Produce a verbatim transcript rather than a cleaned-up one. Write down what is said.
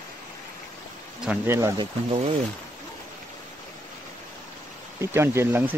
Chọn trên là được không có. Ít chọn trên lắng.